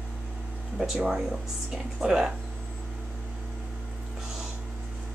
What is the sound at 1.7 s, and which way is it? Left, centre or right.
Speech, centre.